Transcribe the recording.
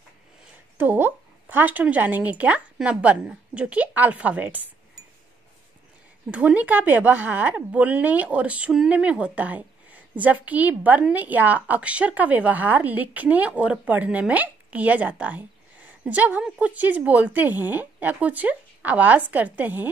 तो फर्स्ट हम जानेंगे क्या ना वर्ण, जो कि अल्फाबेट्स। ध्वनि का व्यवहार बोलने और सुनने में होता है, जबकि वर्ण या अक्षर का व्यवहार लिखने और पढ़ने में किया जाता है। जब हम कुछ चीज़ बोलते हैं या कुछ आवाज़ करते हैं।